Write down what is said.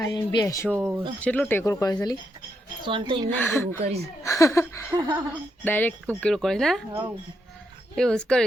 બેસો, કેટલો ટેકરો કરે છે લી. સોન તો એમને જ ભેગું કરીશ. ડાયરેક્ટ ઉકેલો કરે ના, એવું જ કરે.